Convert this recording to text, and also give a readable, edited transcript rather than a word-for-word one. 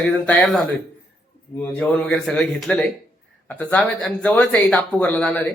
सगळेजण तयार झालोय, जेवण वगैरे सगळं घेतलेलं आहे. आता जाऊयात आणि जवळच आहे इथं, अप्पूघरला जाणार आहे.